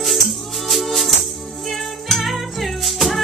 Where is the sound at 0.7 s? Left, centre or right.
Centre.